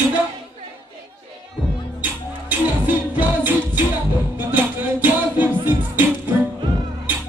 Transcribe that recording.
She a sing, sing, she a. The talk like 12, 6, 6, 3.